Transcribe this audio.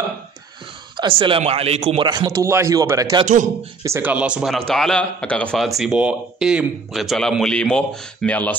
Assalamu alaikum wa rahmatullahi wa barakatuh. Ke se ka Allah subhanahu wa ta'ala a ka re fa tsebo e re tswelang molemo, mme Allah.